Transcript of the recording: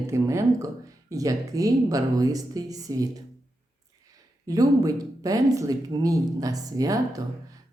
Тименко "Який барвистий світ". Любить пензлик мій на свято.